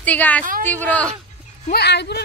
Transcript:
Tiga asti bro. Moi ahibole.